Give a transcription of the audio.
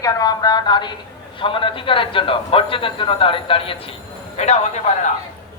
কেন আমরা নারীর সমান অধিকারের জন্য, মর্যাদার জন্য দাঁড়িয়েছি? এটা হতে পারে না।